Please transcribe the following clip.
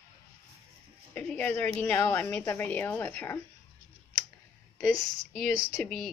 If you guys already know, I made that video with her. This used to be